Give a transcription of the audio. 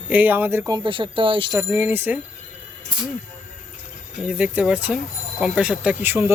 এই আমাদের কম্প্রেসারটা স্টার্ট নিয়ে নিছে। এই যে দেখতে পাচ্ছেন কম্প্রেসারটা কি সুন্দর।